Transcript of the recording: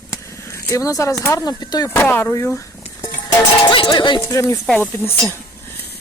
І воно зараз гарно під тою парою. Ой-ой-ой, вже мені впало, піднеси.